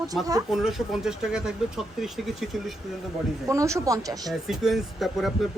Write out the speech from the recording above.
মাত্র 1550 টাকা থাকবে, 36 থেকে 46 পর্যন্ত বডি। 1550। হ্যাঁ, সিকোয়েন্স, তারপরে আপনার।